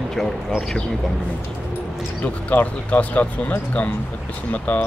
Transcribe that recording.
Առջևում կանգնած։ Դուք կասկածում եք կամ այդպիսի